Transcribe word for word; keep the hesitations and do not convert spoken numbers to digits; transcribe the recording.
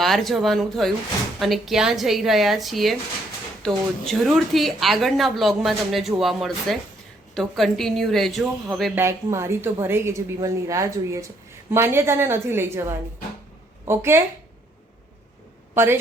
બહાર જવાનું થયું અને ક્યાં જઈ રહ્યા છીએ તો જરૂરથી આગળના બ્લોગમાં તમને જોવા મળશે, તો કન્ટિન્યુ રહેજો. હવે બેગ મારી તો ભરાઈ ગઈ છે, બિમલની રાહ જોઈએ છે. માન્યતાને નથી લઈ જવાની, ઓકે? પરેશ.